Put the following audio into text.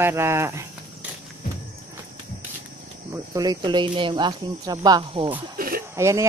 Para tuloy-tuloy na yung aking trabaho. Ayan na.